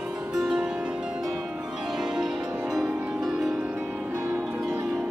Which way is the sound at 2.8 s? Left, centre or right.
Right.